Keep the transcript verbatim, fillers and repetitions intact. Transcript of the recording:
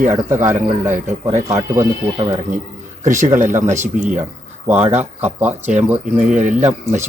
ഈ അടുത്ത കാലങ്ങളിലായിട്ട് കുറേ കാട്ടുപന്നി കൂട്ടം ഇറങ്ങി കൃഷികളെല്ലാം നശിപ്പിക്കുകയാണ്. വാഴ, കപ്പ, ചേമ്പ് എന്നിവയെല്ലാം നശിപ്പിക്കും.